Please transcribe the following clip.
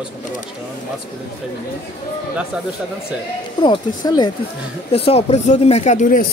Contralastano, masculino e feminino. Graças a Deus está dando certo. Pronto, excelente. Pessoal, precisou de mercadoria?